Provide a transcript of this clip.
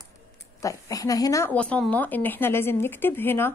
طيب إحنا هنا وصلنا ان إحنا لازم نكتب هنا.